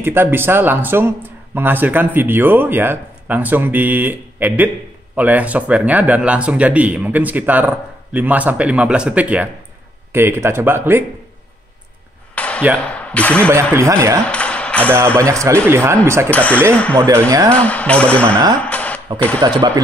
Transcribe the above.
Kita bisa langsung menghasilkan video ya, langsung diedit oleh softwarenya dan langsung jadi. Mungkin sekitar 5-15 detik ya. Oke, kita coba klik. Ya, di sini banyak pilihan ya. Ada banyak sekali pilihan, bisa kita pilih modelnya mau bagaimana. Oke, kita coba pilih.